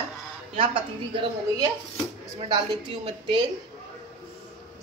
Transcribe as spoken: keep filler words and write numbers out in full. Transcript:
यहाँ पतीली गर्म हो गई है, इसमें डाल देती हूँ मैं तेल।